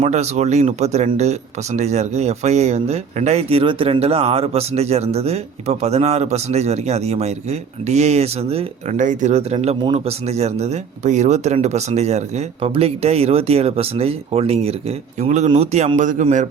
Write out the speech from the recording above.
Promoters holding 32%ஆக இருக்குது. FII வந்து 2022இல் 6%ஆக இருந்தது, இப்போ 16% வரைக்கும் அதிகமாயிருக்கு. டிஐஎஸ் வந்து 2022இல் 3%ஆக இருந்தது, இப்போ 22%ஆக இருக்குது. பப்ளிக்கிட்ட 27% ஹோல்டிங் இருக்குது. இவங்களுக்கு 150க்கும் மேற்பட்ட.